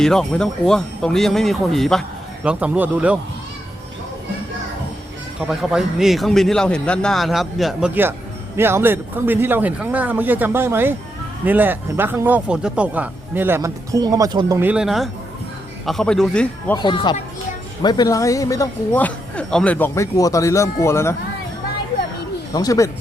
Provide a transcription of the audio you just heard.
หรอกไม่ต้องกลัว ตรงนี้ยังไม่มีคนผีปะลองสำรวจดูเร็ว เข้าไปเข้าไป นี่เครื่องบินที่เราเห็นด้านหน้านะครับ เนี่ยเมื่อกี้เนี่ยออมเล็ตเครื่องบินที่เราเห็นข้างหน้าเมื่อกี้จำได้ไหมนี่แหละเห็นปะข้างนอกฝนจะตกอ่ะนี่แหละมันทุ่งเข้ามาชนตรงนี้เลยนะเอาเข้าไปดูสิว่าคนขับ ไม่เป็นไรไม่ต้องกลัวออมเล็ตบอกไม่กลัวตอนนี้เริ่มกลัวแล้วนะ ไม่ไม่เผื่อมีผี น้องเชเบต